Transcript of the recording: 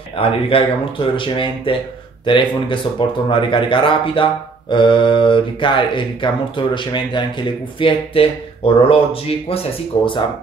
Ricarica molto velocemente telefoni che sopportano una ricarica rapida, ricarica molto velocemente anche le cuffiette, orologi, qualsiasi cosa.